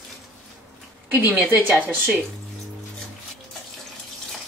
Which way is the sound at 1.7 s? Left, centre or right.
Right.